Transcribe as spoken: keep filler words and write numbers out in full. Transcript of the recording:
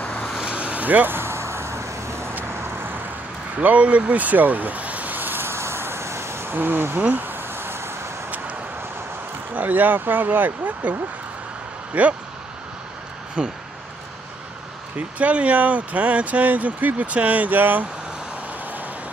Yep. Slowly but surely. Mm-hmm. A lot of y'all probably like, what the what? Yep. Hmm. Keep telling y'all, time change and people change, y'all.